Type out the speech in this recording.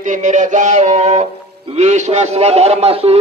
मिर जाओ, विश्व स्वधर्म।